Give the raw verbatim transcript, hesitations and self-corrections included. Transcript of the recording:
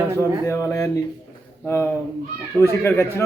స్వామి దేవాలయాన్ని ఆ, చూసి ఇక్కడికి వచ్చిన.